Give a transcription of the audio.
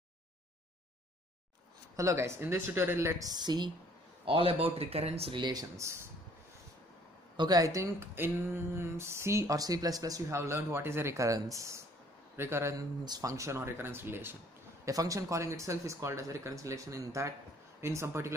Hello guys, in this tutorial let's see all about recurrence relations. Okay, I think in C or C++ you have learned what is a recurrence function or recurrence relation. A function calling itself is called as a recurrence relation. In some particular